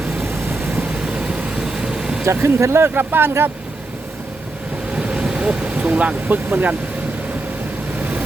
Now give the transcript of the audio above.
จะขึ้นเทรลเลอร์กลับบ้านครับ โอ้ช่วงล่างปึกเหมือนกัน